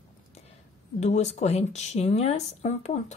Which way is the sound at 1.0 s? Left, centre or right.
Left.